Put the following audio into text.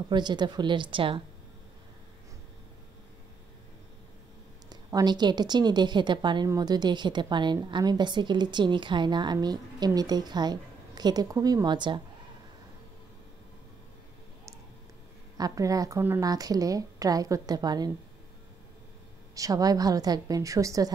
অপরাজিতা ফুলের চা। অনেকে এটা চিনি দিয়ে খেতে পারেন, মধু দিয়ে খেতে পারেন। আমি বেসিক্যালি চিনি খাই না, আমি এমনিতেই খাই, খেতে খুবই মজা। আপনারা এখনও না খেলে ট্রাই করতে পারেন। সবাই ভালো থাকবেন, সুস্থ থাকবেন।